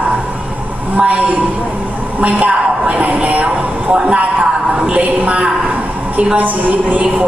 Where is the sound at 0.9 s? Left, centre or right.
Right.